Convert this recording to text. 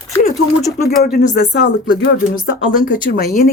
Şöyle tomurcuklu gördüğünüzde, sağlıklı gördüğünüzde alın, kaçırmayın. Yeni